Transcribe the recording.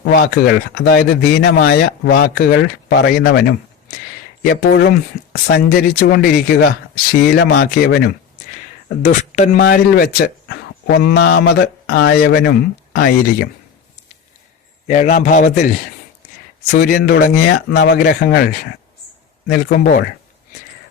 വാക്കുകൾ, അതായത് ദീനമായ വാക്കുകൾ പറയുന്നവനും എപ്പോഴും സഞ്ചരിച്ചുകൊണ്ടിരിക്കുക ശീലമാക്കിയവനും ദുഷ്ടന്മാരിൽ വെച്ച് ഒന്നാമത് ആയവനും ആയിരിക്കും. ഏഴാം ഭാവത്തിൽ സൂര്യൻ തുടങ്ങിയ നവഗ്രഹങ്ങൾ നിൽക്കുമ്പോൾ.